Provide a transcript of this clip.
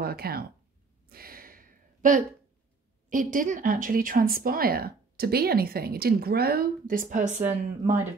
Work out. But it didn't actually transpire to be anything. It didn't grow. This person might have